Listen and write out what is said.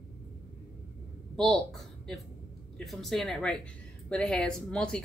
Bulk, if I'm saying that right. But it has